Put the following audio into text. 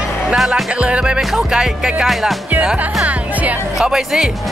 น่ารักจังเลยทำไมไม่เข้าใกล้ใกล้ๆล่ะ ยืนห่างเชียร์ เข้าไปสิ